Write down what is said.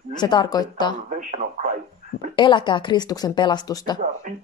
Se tarkoittaa, eläkää Kristuksen pelastusta.